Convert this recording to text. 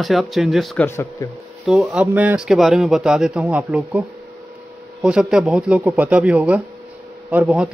से आप चेंजेस कर सकते हो। तो अब मैं इसके बारे में बता देता हूँ आप लोग को, हो सकता है बहुत लोग को पता भी होगा और बहुत।